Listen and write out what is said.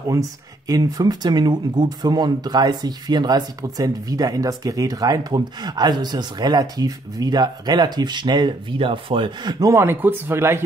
Uns in 15 Minuten gut 35, 34% wieder in das Gerät reinpumpt. Also ist es relativ schnell wieder voll. Nur mal einen kurzen Vergleich.